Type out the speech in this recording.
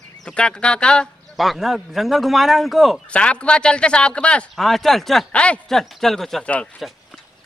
तो का, का, का? ना, जंगल घुमाना है उनको। साहब के पास चलते, साहब के पास। हाँ, चल, चल। है? चल, चल गो, चल। चल। चल।